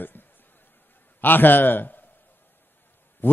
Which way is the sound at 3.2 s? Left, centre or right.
Left.